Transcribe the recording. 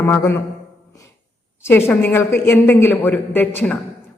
ആകുന്നു. ശേഷം നിങ്ങൾക്ക് എന്തെങ്കിലും ഒരു ദക്ഷിണ.